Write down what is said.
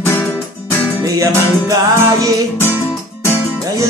Me llaman calle.